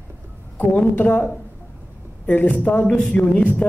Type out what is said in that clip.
Contra el Estado sionista.